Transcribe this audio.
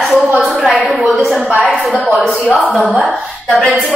Ashoka also tried to hold this empire through the policy of Dhamma. The principle.